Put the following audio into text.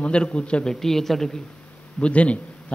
ముందర కూర్చోబెట్టి ఇతడికి బుద్ధిని.